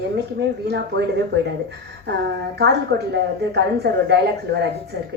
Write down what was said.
என்றைக்குமே வீணாக போயிடவே போயிடாது. காதல் கோட்டையில் வந்து கரண் சார் ஒரு டைலாக் சொல்லுவார் அஜித் சாருக்கு.